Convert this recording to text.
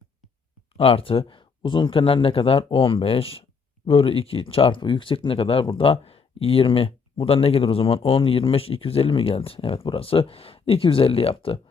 Artı uzun kenar ne kadar? 15 bölü 2 çarpı yükseklik ne kadar burada? 20. Buradan ne gelir o zaman? 10, 25, 250 mi geldi? Evet, burası 250 yaptı.